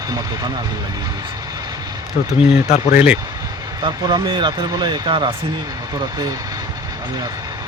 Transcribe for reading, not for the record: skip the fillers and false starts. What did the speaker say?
তোমার দোকানে আগুন লাগিয়ে দিয়েছে। তো তুমি তারপরে এলে? তারপর আমি রাতের বেলায় একা আর আসিনি, অত রাতে আমি আর।